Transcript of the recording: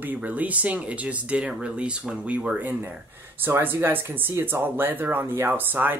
Be releasing, it just didn't release when we were in there. So as you guys can see, it's all leather on the outside.